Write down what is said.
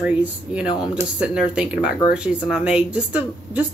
You know, I'm just sitting there thinking about groceries, and I made just a